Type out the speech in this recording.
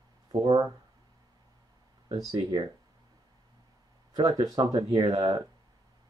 4. Let's see here. I feel like there's something here that.